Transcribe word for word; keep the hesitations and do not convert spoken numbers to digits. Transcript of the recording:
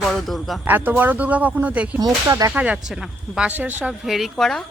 বড় দুর্গা, এত বড় দুর্গা কখনো দেখি, মুখটা দেখা যাচ্ছে না। বাঁশের সব ভেরি করা।